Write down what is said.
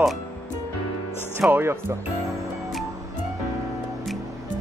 진짜 어이없어.